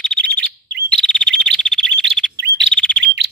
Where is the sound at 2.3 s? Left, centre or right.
Right.